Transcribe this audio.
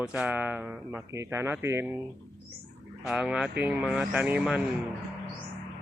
Sa makita natin ang ating mga taniman.